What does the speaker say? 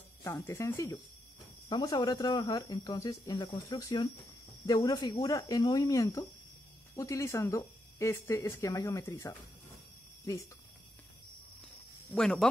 Bastante sencillo. Vamos ahora a trabajar entonces en la construcción de una figura en movimiento utilizando este esquema geometrizado. Listo. Bueno, vamos.